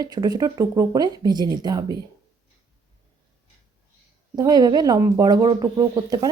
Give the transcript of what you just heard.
ছোটো ছোটো টুকরো করে ভেজে নিতে হবে। দেখো, এভাবে বড় বড় টুকরো করতে পারেন।